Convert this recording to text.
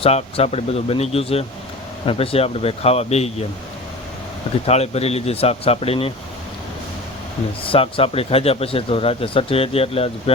શાક સાપડી બધું બની ગયું છે અને પછી આપણે ભાઈ ખાવા બેસી ગયા. આખી થાળી ભરી લીધી શાક સાપડીની. અને શાક સાપડી ખાધા પછી તો રાતે છઠ્ઠી હતી એટલે આજ.